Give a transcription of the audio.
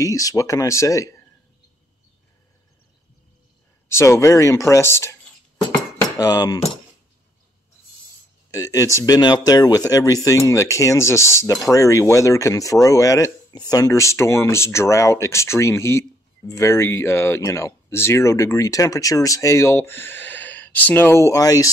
Piece. What can I say? So very impressed. It's been out there with everything the Kansas, the prairie weather can throw at it. Thunderstorms, drought, extreme heat, very, 0-degree temperatures, hail, snow, ice.